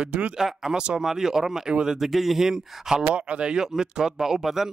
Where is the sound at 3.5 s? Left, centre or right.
Centre.